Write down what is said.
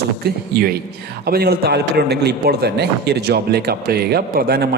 UAE. അപ്പോൾ നിങ്ങൾ താല്പര്യമുണ്ടെങ്കിൽ ഇപ്പോൾ തന്നെ ഈ ഒരു ജോബിലേക്ക് അപ്ലൈ ചെയ്യുക. പ്രധാനമായും.